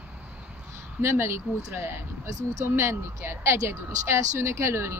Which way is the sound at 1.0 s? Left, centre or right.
Right.